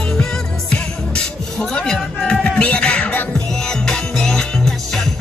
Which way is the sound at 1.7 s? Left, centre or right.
Centre.